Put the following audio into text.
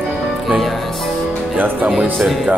Que ya está muy cerca.